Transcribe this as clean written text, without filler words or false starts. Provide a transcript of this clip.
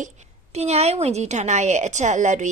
ပညာရေးဝန်ကြီးဌာနရဲ့အချက်အလက်တွေ